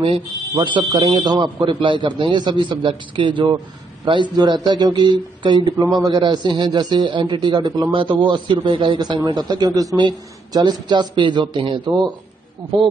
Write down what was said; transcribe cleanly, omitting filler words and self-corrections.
हमें व्हाट्सअप करेंगे तो हम आपको रिप्लाई कर देंगे सभी सब्जेक्ट्स के जो प्राइस जो रहता है, क्योंकि कई डिप्लोमा वगैरह ऐसे हैं जैसे एनटीटी का डिप्लोमा है तो वो 80 रुपये का एक असाइनमेंट होता है, क्योंकि उसमें 40-50 पेज होते हैं, तो वो।